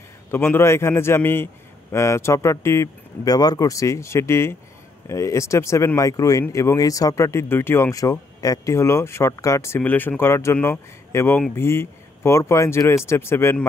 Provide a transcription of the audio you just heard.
তো বন্ধুরা, এখানে যে আমি সফটওয়্যারটি ব্যবহার করছি সেটি স্টেপ 7 মাইক্রোইন এবং এই সফটওয়্যারটির দুইটি অংশ, একটি হলো শর্টকাট সিমুলেশন করার জন্য এবং V4.0 step 7।